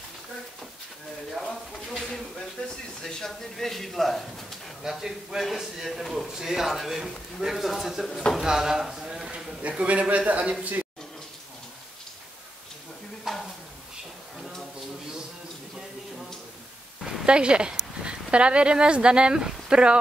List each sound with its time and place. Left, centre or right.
3.1 s a man's voice: centre
4.8 s a man's voice: centre
8.4 s a sound: centre
9.6 s a man's voice: right
13.3 s a sound: centre
17.3 s speech: right